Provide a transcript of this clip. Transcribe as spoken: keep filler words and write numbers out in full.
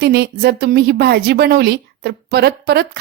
जर तुम्ही ही भाजी बनवली तर परत परत.